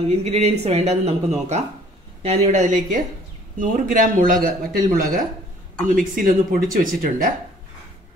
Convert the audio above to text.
Ingredients വേണ്ടതെന്ന് നമുക്ക് നോക്കാം. ഞാനിവിടെ അതിലേക്ക് 100 ഗ്രാം മുളക്, വറ്റൽ മുളക് ഒന്ന് മിക്സിയിലൊന്ന് പൊടിച്ച് വെച്ചിട്ടുണ്ട്.